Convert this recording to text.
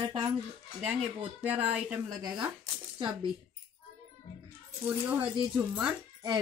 टांग देंगे, बहुत प्यारा आइटम लगेगा चाबी। और यो है जी झूमर।